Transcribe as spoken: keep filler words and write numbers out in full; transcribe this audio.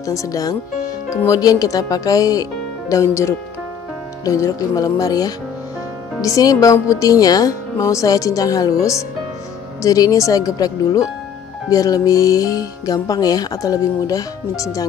Sedang. Kemudian kita pakai daun jeruk, daun jeruk lima lembar ya. Di sini bawang putihnya mau saya cincang halus. Jadi ini saya geprek dulu biar lebih gampang ya, atau lebih mudah mencincang.